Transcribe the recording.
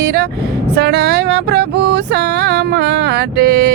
સડાવ્યા પ્રભુ શા માટે?